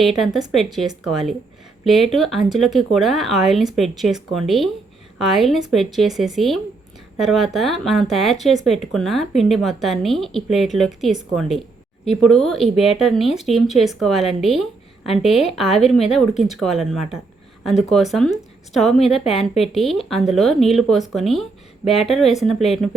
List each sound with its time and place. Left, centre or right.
0.0 s a woman's voice: centre